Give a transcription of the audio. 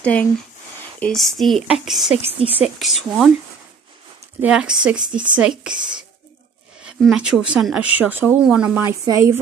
Thing is the X66 one. The X66 Metrocentre Shuttle, one of my favourites.